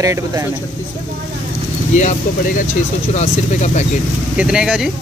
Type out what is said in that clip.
Rate बताया ना। ये आपको पड़ेगा 684 रुपये का पैकेट। कितने का जी?